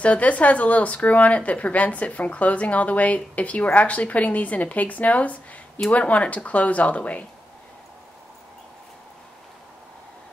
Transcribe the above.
So this has a little screw on it that prevents it from closing all the way. If you were actually putting these in a pig's nose, you wouldn't want it to close all the way.